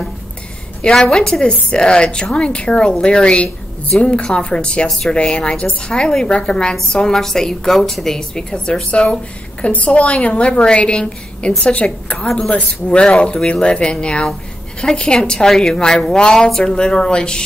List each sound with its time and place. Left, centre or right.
1.1 s a woman's voice: centre
4.8 s speech: centre
5.1 s a woman's voice: centre